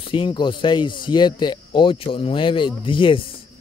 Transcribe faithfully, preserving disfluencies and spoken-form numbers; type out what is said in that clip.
cinco, seis, siete, ocho, nueve, diez.